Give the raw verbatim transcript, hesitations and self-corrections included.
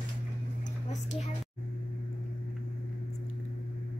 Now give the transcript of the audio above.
Rusky.